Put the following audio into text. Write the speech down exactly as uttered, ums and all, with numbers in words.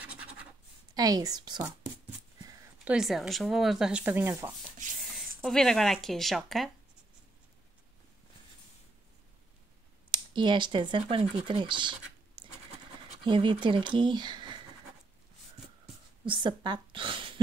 É isso, pessoal. dois euros, o valor da raspadinha de volta. Vou ver agora aqui a Joca. E esta é zero quarenta e três. Eu havia ter aqui o sapato.